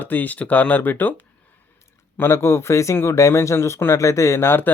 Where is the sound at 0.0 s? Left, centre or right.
Left.